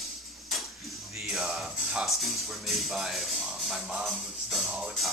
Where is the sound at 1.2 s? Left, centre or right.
Centre.